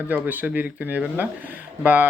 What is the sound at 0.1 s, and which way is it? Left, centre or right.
Speech, right.